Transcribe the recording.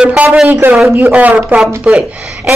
You're probably a girl. You are probably.